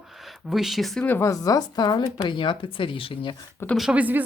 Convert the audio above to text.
Вищі сили вас заставлять прийняти це рішення. Тому що ви зв'язали.